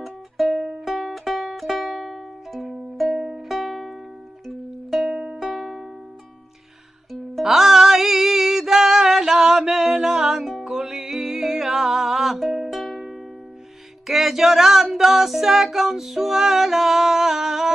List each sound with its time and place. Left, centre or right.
0.0 s music: centre
3.2 s music: centre
3.4 s music: centre
5.1 s music: right
5.4 s music: centre
7.1 s music: centre